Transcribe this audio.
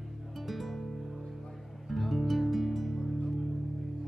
(no speech)